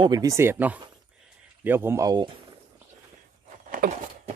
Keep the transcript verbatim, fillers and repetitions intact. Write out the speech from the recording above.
เป็นพิเศษเนาะ เดี๋ยวผมเอา